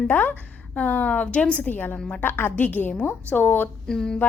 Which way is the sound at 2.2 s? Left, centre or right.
Left.